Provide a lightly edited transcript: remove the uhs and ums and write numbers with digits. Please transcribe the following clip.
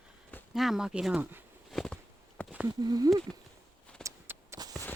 งามบ่พี่น้อง อื้อหือ